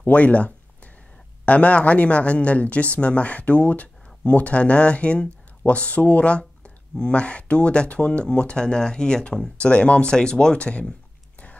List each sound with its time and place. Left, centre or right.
0.0 s speech: left